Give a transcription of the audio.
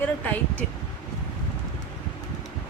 Tight.